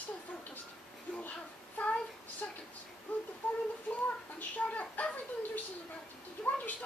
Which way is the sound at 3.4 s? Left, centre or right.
Left.